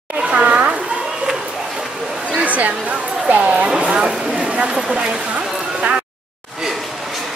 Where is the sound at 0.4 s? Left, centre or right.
Right.